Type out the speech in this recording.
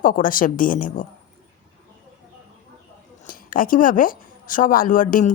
Pakora shape দিয়ে নেব। একইভাবে সব আলু আর ডিম।